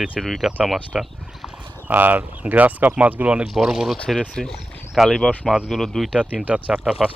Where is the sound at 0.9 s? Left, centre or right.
Centre.